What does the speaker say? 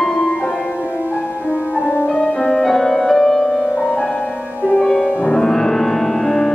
(no speech)